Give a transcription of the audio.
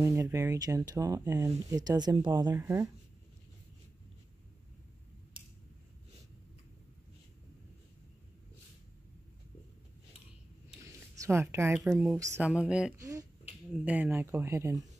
Doing it very gentle and it doesn't bother her. So after I've removed some of it, then I go ahead and